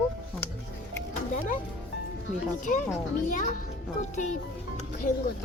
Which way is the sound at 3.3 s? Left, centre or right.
Left.